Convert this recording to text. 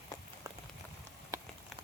(no speech)